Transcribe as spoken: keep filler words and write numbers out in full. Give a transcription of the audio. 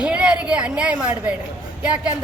ಮಹಿಳೆಯರಿಗೆ ಅನ್ಯಾಯ ಮಾಡಬೇಡ್ರಿ. ಯಾಕಂದ್ರೆ.